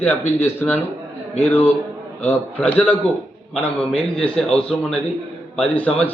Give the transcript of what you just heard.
Appeal చేస్తున్నాను, మీరు ప్రజలకు మనం మేలు చేసే అవసరం ఉన్నది. 10 సంవత్సరాలు.